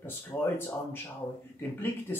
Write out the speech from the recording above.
Das Kreuz anschaue, den Blick des